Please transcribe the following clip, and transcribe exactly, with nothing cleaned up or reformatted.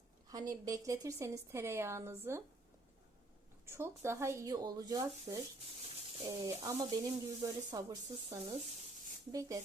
Hani bekletirseniz tereyağınızı çok daha iyi olacaktır. Ee, ama benim gibi böyle sabırsızsanız beklet.